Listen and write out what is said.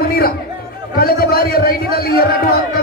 ಮುನೀರ ಕಳೆದ ಬಾರಿಯ ರೈಡಿನಲ್ಲಿ 2 ಅಂಕ.